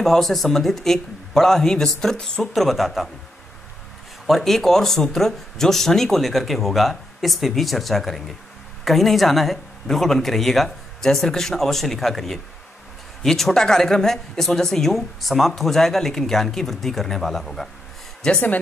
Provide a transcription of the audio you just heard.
भाव से संबंधित एक बड़ा ही विस्तृत सूत्र बताता हूं और एक और सूत्र जो शनि को लेकर के होगा, इस पे भी चर्चा करेंगे। कहीं नहीं जाना है, बिल्कुल बन के रहिएगा। जय श्री कृष्ण अवश्य लिखा करिए। ये छोटा कार्यक्रम है, इस वजह से यूं समाप्त हो जाएगा, लेकिन ज्ञान की वृद्धि करने वाला होगा। जैसे मैंने